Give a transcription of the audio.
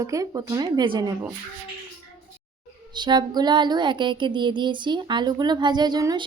প্রথমে ভেজে নেব। সবগুলো আলু একে একে দিয়ে দিয়েছি। আলুগুলো ভাজার জন্য।